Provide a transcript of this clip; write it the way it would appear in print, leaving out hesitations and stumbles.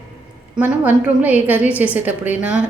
మనం వంట రూమ్లో ఏ కర్రీ చేసేటప్పుడైనా,